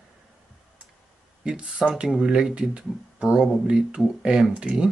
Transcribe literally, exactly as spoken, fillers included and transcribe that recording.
It's something related probably to empty.